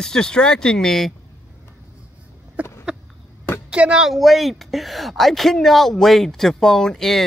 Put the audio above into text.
It's distracting me. Cannot wait. I cannot wait to phone in.